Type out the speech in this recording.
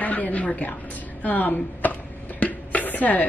That didn't work out. So